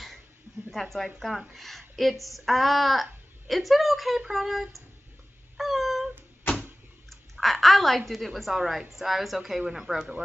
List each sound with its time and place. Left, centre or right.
0.7 s a woman's voice: centre
5.6 s cat: centre
7.1 s a woman's voice: centre